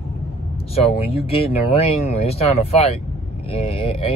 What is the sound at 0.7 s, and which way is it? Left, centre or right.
Speech, centre.